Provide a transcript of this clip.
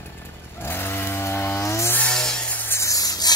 (no speech)